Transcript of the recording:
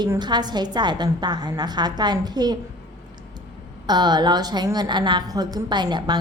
ค่าใช้จ่ายต่างๆนะคะ การที่ เราใช้เงินอนาคตขึ้นไปเนี่ยบาง